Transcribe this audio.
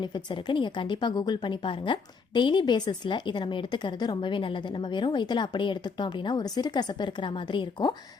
Benefits இருக்குது. நீங்கள் கண்டிப்பாக கூகுள் பண்ணி பாருங்கள். டெய்லி பேசிஸில் இதை நம்ம எடுத்துக்கிறது ரொம்பவே நல்லது. நம்ம வெறும் வயிற்றுல அப்படியே எடுத்துக்கிட்டோம் அப்படின்னா ஒரு சிறு கசப்பு இருக்கிற மாதிரி இருக்கும்.